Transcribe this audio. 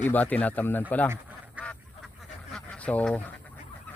Iba tinatamnan pa lang. So,